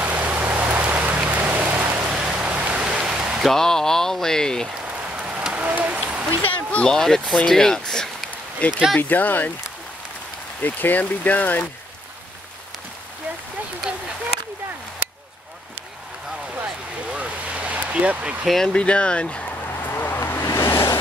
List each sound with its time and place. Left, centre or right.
0.0 s rain: right
2.0 s vehicle: right
2.7 s a sound: centre
3.4 s speech: centre
5.2 s a sound: right
6.8 s speech: centre
8.5 s speech: left
10.6 s speech: left
16.6 s a sound: right
18.7 s speech: left
19.8 s vehicle: left
20.2 s vehicle: left
20.4 s vehicle: left